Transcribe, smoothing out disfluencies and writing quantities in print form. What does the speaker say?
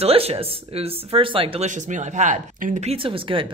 Delicious. It was the first like delicious meal I've had. I mean, the pizza was good, but